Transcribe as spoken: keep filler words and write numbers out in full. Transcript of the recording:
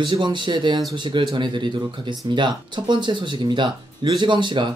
류지광 씨에 대한 소식을 전해드리도록 하겠습니다. 첫 번째 소식입니다. 류지광 씨가